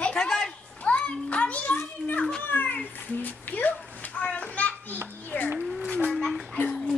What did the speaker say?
Hey guys. Look, I'm riding the horse. You are a messy eater. Or a messy ice cream.